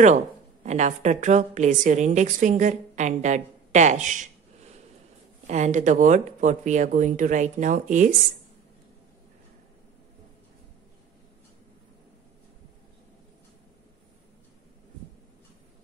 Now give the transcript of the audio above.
Tr, and after tr place your index finger and a dash. And the word what we are going to write now is.